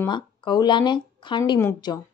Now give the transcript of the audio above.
ઘઉલાને ખાંડી મૂકજો.